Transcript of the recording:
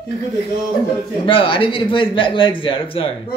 He put the dog on the table. Bro, I didn't mean to put his back legs down. I'm sorry.